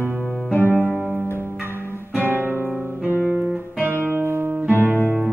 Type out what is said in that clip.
(no speech)